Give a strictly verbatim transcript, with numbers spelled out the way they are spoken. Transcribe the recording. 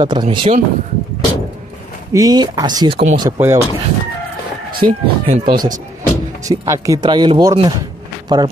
La transmisión, y así es como se puede abrir, ¿sí? Entonces, sí, aquí trae el burner para el